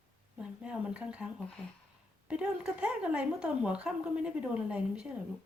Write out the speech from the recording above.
มาแม่เอามันค้างๆออกก่อนไปโดนกระแทกอะไรเมื่อตอนหัวค่ำก็ไม่ได้ไปโดนอะไรนี่ไม่ใช่เหรอลูก